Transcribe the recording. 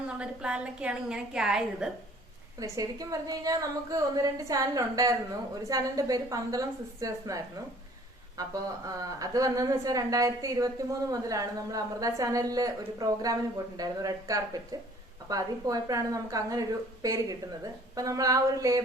എന്നുള്ളൊരു പ്ലാനിലൊക്കെയാണ് ഇങ്ങനെയൊക്കെ ആയത്. അതെ, ശരിക്കും പറഞ്ഞു കഴിഞ്ഞാൽ നമുക്ക് ഒന്ന് രണ്ട് ചാനൽ ഉണ്ടായിരുന്നു. ഒരു ചാനലിന്റെ പേര് പന്തളം സിസ്റ്റേഴ്സ് എന്നായിരുന്നു. അപ്പോൾ അത് വന്നെന്ന് വെച്ചാൽ 2023 മുതലാണ് നമ്മൾ അമൃത ചാനലിൽ ഒരു പ്രോഗ്രാമിന് പോയിട്ടുണ്ടായിരുന്നു, റെഡ് കാർപ്പറ്റ്. അപ്പൊ അതിൽ പോയപ്പോഴാണ് നമുക്ക് അങ്ങനെ ഒരു പേര് കിട്ടുന്നത്. അപ്പൊ നമ്മൾ ആ ഒരു